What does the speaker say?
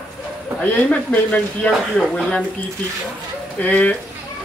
A iei met me I men tiengki oh weliankihdi.